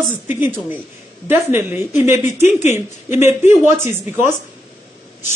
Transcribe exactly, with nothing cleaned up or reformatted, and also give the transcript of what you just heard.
Is speaking to me. Definitely, he may be thinking, it may be what is because.